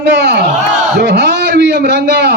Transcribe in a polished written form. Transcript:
Johar VM Ranga.